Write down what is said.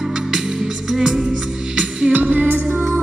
In this place, you feel there's no